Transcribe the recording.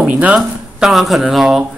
敏呢？当然可能喽。